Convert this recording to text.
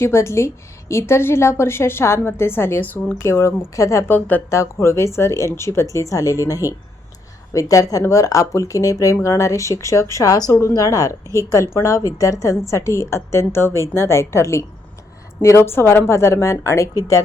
बदली इतर जिल्हा परिषद शाळांमध्ये झाली असून केवळ मुख्याध्यापक दत्ता घोळवे सर यांची बदली झालेली नाही. विद्यार्थ्यांवर आपुलकीने प्रेम करणारे शिक्षक शाळा सोडून जाणार ही कल्पना विद्यार्थ्यांसाठी अत्यंत वेदनादायक ठरली. निरोप समारंभादरम्यान अनेक विद्यार्थी.